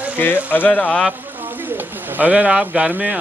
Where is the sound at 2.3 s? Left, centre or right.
Centre.